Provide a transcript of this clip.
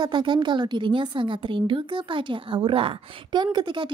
Katakan kalau dirinya sangat rindu kepada Aura. Dan ketika